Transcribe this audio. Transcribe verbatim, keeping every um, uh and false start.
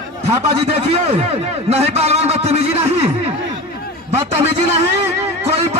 थापा जी देखिए, नहीं पहलवान बदतमीजी नहीं, बदतमीजी नहीं कोई।